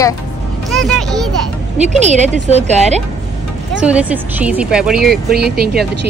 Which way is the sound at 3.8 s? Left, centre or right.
Centre.